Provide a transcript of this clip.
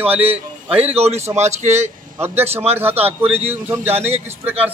वाले अहिर गौली समाज के अध्यक्ष हमारे साथ आकोले जी, उनसे हम जानेंगे किस प्रकार।